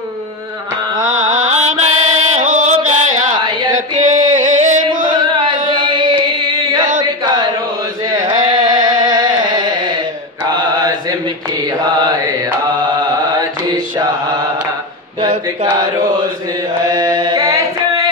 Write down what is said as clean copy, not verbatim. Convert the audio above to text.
हाँ मैं हो गया यतीम, अज़ियत का रोज़ है। काज़िम की हाय आज शहादत का रोज़ है। कैसे।